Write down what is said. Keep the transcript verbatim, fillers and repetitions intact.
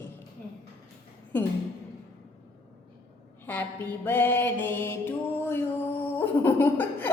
Happy birthday to you.